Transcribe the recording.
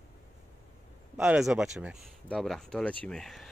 Ale zobaczymy. Dobra, to lecimy.